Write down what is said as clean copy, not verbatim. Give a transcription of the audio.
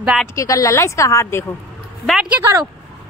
बैठ के कर लल्ला, इसका हाथ देखो, बैठ के करो।